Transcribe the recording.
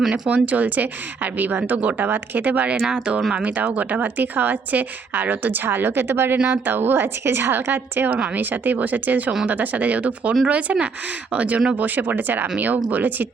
মানে ফোন চলছে। আর বিভান তো গোটা ভাত খেতে পারে না, তো ওর মামি তাও গোটা ভাতই খাওয়াচ্ছে। আর ও তো ঝালও খেতে পারে না, তাও আজকে ঝাল খাচ্ছে। ওর মামির সাথেই বসেছে, সোমদাদার সাথে যেহেতু ফোন রয়েছে না, ওর জন্য বসে পড়েছে। আর আমিও বলেছি।